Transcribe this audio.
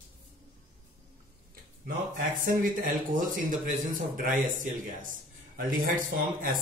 Now action with alcohols in the presence of dry HCl gas. Aldehydes form.